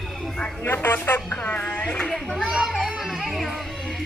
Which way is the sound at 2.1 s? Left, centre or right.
Centre.